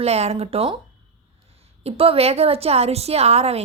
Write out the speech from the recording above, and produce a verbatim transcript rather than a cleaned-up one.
உள்ளே இறங்கட்டும். இப்போ வேக வச்ச அரிசியை ஆற வைங்க.